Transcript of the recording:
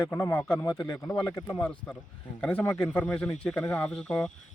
లేకుండా, మా ఒక్క అనుమతి లేకుండా వాళ్ళకి ఎట్లా మారుస్తారు? కనీసం మాకు ఇన్ఫర్మేషన్ ఇచ్చి కనీసం ఆఫీస్కు.